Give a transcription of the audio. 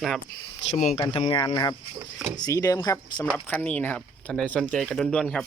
นะครับ ชั่วโมงการทำงานนะครับ สีเดิมครับสำหรับคันนี้นะครับท่านใดสนใจกระด่วนๆครับ